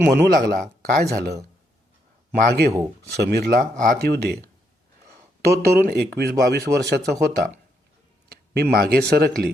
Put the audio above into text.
म्हणू लागला, काय झालं? मागे हो, समीरला आत येऊ दे. तो तरुण 21-22 वर्षाचा होता. मी मागे सरकली.